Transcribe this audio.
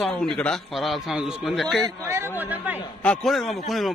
స్వామి ఉంది ఇక్కడ, వరాల స్వామి చూసుకొని ఎక్కే. కోనేరు మామ, కోనేరు.